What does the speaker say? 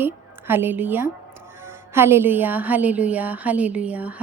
Hallelujah, hallelujah, hallelujah, hallelujah.